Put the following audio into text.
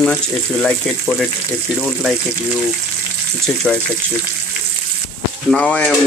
Much. If you like it, put it. If you don't like it, it's your choice actually. Now I am